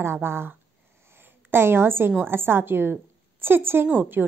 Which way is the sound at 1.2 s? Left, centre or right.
Right.